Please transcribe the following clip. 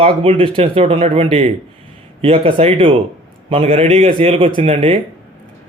Walkable distance తోటి ఉన్నటువంటి ఈ యొక్క సైటు మనకు రెడీగా సేల్కి వచ్చిందండి.